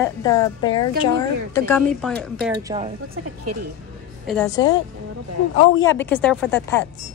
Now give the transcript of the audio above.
The bear jar? Gummy bear The gummy bear jar. Looks like a kitty. Does it? A little bit. Oh yeah, because they're for the pets.